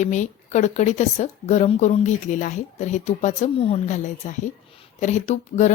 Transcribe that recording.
मी कडकडीत असं गरम करून घेतलेलं आहे. तर हे तुपाचं मोहन घालायचं आहे. तर हे तूप गरम.